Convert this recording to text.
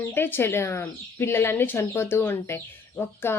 అంటే పిల్లలన్నీ చనిపోతూ ఉంటాయి. ఒక్క.